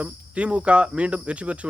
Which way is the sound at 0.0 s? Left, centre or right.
Right.